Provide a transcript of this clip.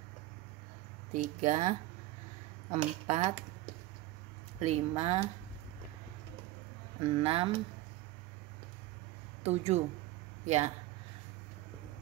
3, 4, 5, 6, 7 ya.